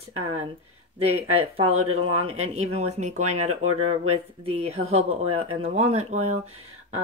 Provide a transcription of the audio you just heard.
I followed it along, and even with me going out of order with the jojoba oil and the walnut oil,